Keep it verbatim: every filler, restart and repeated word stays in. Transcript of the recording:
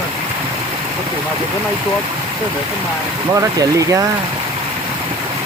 Mất nó chuyển lì kia.